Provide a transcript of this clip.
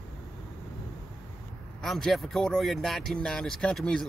I'm Jeffrey Corduroy, your 1990s country music